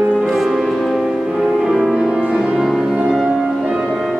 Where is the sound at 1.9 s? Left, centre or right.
Centre.